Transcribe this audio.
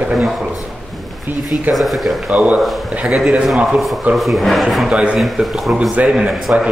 تانية وخلاص. في كذا فكرة، فهو الحاجات دي لازم على طول تفكروا فيها، شوفوا انتوا عايزين تخرجوا إزاي من ال cycle.